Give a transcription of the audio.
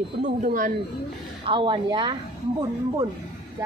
Penuh dengan awan ya, embun-embun.